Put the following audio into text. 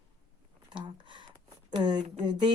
Так.